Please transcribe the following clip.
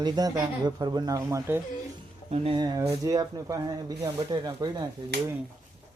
લીધા હતા વેફર બનાવવા માટે, અને હજી આપણી પાસે બીજા બટેટા પડ્યા છે, જોઈએ.